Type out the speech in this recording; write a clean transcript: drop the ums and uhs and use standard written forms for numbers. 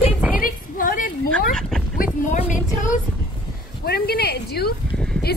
Since it exploded more with more Mentos, what I'm going to do is